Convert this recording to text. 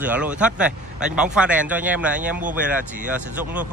Rửa nội thất này, đánh bóng pha đèn cho anh em này, anh em mua về là chỉ sử dụng thôi.